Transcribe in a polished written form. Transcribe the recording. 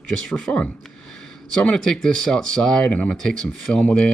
just for fun. So I'm going to take this outside and I'm going to take some film with it.